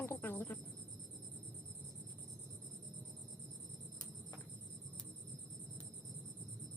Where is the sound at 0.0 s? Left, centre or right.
Left.